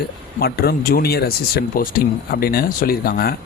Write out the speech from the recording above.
மற்றும் junior assistant posting அப்படின்னு சொல்லியிருக்காங்க.